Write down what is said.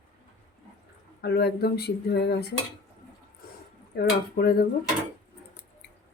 আলু একদম সিদ্ধ হয়ে গেছে, এবার অফ করে দেবো।